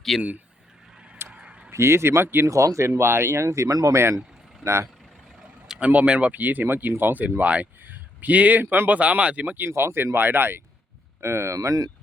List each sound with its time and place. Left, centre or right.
0.1 s speech: centre
1.3 s a sound: centre
1.7 s speech: right
2.5 s speech: right
5.6 s vehicle: centre
5.9 s speech: right
9.6 s speech: right
11.2 s speech: right